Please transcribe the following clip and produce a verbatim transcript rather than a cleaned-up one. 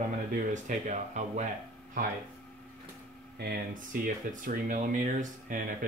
What I'm gonna do is take a, a wet height and see if it's three millimeters, and if